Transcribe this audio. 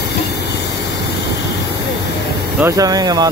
Lo siya may mga.